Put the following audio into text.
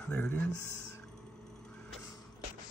There it is.